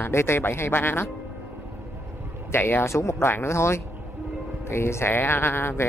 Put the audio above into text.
DT723 đó. Chạy xuống một đoạn nữa thôi thì sẽ về.